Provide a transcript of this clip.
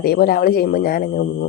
അതേപോലെ അവൾ ചെയ്യുമ്പോൾ ഞാനങ്ങ് മുങ്ങും.